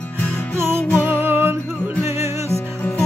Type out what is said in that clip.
The one who lives.